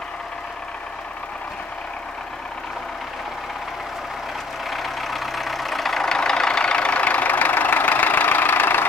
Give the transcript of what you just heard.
(no speech)